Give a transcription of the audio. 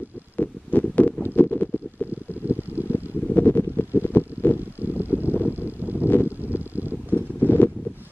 (no speech)